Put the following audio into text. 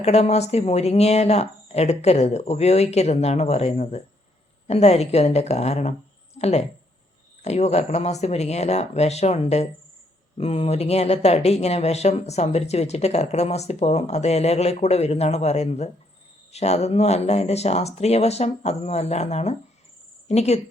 കർക്കിടക മാസത്തിൽ മുരിങ്ങയില എടുക്കരുത്, ഉപയോഗിക്കരുതെന്നാണ് പറയുന്നത്. എന്തായിരിക്കും അതിന്റെ കാരണം അല്ലേ? അയ്യോ, കർക്കിടക മാസത്തിൽ മുരിങ്ങയില വിഷമുണ്ട്, മുരിങ്ങയില തടി ഇങ്ങനെ വിഷം സംഭരിച്ച് വെച്ചിട്ട് കർക്കിടക മാസത്തിൽ പോകും, അത് ഇലകളിൽ കൂടെ വരുമെന്നാണ് പറയുന്നത്. പക്ഷെ അതൊന്നും അല്ല, അതിന്റെ ശാസ്ത്രീയ വശം അതൊന്നും അല്ല എന്നാണ് എനിക്ക്.